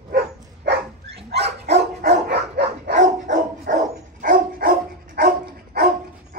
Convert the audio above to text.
(no speech)